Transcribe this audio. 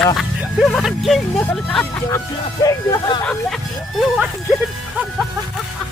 พี่วันกิ้งเดิน กิ้งเดิน พี่วันกิ้ง